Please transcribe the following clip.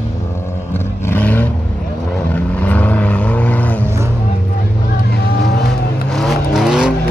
(no speech)